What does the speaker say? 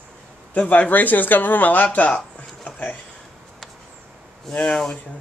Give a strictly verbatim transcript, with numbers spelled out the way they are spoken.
The vibration is coming from my laptop. Okay. Now we can.